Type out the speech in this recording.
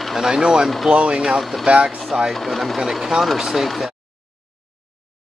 And I know I'm blowing out the back side, but I'm going to countersink that.